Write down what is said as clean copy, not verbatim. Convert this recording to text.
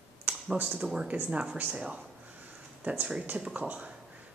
Most of the work is not for sale. That's very typical.